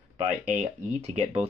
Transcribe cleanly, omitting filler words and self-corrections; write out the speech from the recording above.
by AE to get both